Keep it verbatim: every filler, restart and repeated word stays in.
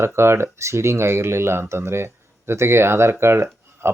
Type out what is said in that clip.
Card seeding ಆಗಿರಲಿಲ್ಲ ಅಂತಂದರೆ, ಜೊತೆಗೆ ಆಧಾರ್ ಕಾರ್ಡ್.